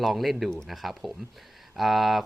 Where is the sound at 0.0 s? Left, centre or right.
Centre.